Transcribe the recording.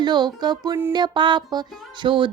लोक पुण्य पाप. शोध.